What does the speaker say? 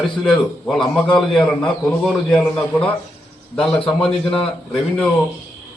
పరిస్థితి లేదు. వాళ్ళు అమ్మకాలు చేయాలన్నా కొనుగోలు చేయాలన్నా కూడా దానికి సంబంధించిన రెవెన్యూ.